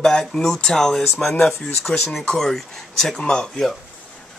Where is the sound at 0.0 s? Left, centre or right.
Centre.